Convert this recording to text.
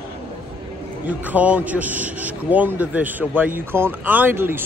You can't just squander this away. You can't idly